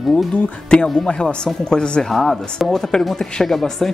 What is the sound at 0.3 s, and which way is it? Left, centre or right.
Speech, left.